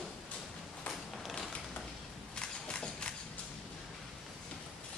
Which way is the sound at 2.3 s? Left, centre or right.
Left.